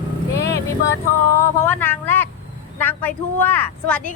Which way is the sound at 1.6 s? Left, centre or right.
Centre.